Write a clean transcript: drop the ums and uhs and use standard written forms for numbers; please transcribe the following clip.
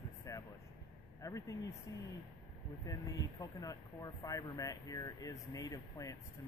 To establish. Everything you see within the coconut coir fiber mat here is native plants to